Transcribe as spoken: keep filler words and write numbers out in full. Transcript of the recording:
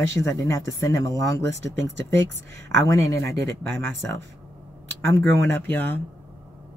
Questions. I didn't have to send him a long list of things to fix. I went in and I did it by myself. I'm growing up, y'all.